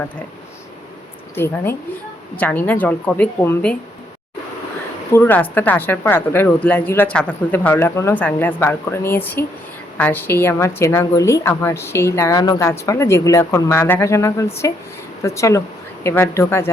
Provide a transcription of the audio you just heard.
মাথায়। তো এখানে জানি না জল কবে কমবে। পুরো রাস্তাটা আসার পর এতটাই রোদ লাগছিল, আর ছাতা খুলতে ভালো লাগলো না, সানগ্লাস বার করে নিয়েছি। আর সেই আমার চেনা গলি, আমার সেই লাগানো গাছপালা যেগুলো এখন মা দেখাশোনা করছে। তো চলো এবার ঢোকা যাক।